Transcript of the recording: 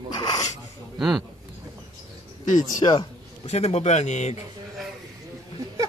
Piča. Už je ten popelník.